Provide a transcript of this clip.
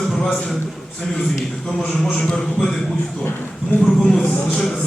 Провести, самі розумієте, хто може перекупити будь-хто. Тому пропонується залишити.